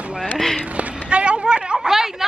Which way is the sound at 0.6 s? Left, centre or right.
Right.